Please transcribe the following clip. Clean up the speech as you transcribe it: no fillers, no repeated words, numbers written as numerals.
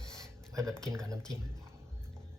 ไว้แบบกินกับน้ำจิ้ม